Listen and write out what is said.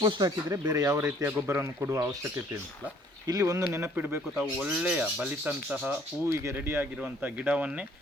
Compost ಹಾಕಿದರೆ ಬೇರೆ ಯಾವ ರೀತಿಯ ಗೊಬ್ಬರವನ್ನು ಕೊಡುವ ಅವಶ್ಯಕತೆ ಇಲ್ಲ. ಇಲ್ಲಿ ಒಂದು ನೆನಪಿಡಬೇಕು, ತಾವು ಒಳ್ಳೆಯ ಬಲಿತಂತಹ ಹೂವಿಗೆ ರೆಡಿಯಾಗಿರುವಂಥ ಗಿಡವನ್ನೇ.